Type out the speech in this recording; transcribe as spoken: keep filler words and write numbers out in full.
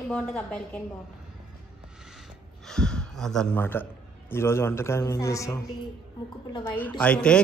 బాగుంటుంది, అబ్బాయిలకైనా బాగుంటుంది. అదనమాట. ఈరోజు వంటకాయం ఏం చేస్తాం? ముక్కు పుల్ల వైట్. అయితే.